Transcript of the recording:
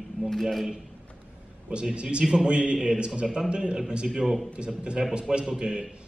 Mundial, pues sí fue muy desconcertante al principio que se haya pospuesto, que